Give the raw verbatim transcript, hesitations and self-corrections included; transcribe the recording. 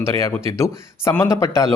ತೊಂದರೆಯಾಗುತ್ತಿದ್ದು, ಸಂಬಂಧಪಟ್ಟ.